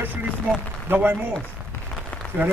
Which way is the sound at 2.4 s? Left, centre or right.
Right.